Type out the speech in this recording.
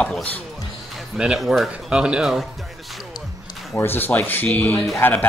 Men at work. Oh no. Or is this like she had a